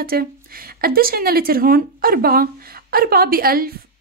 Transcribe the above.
قديش عندنا لتر هون؟ 4، 4 ب1000.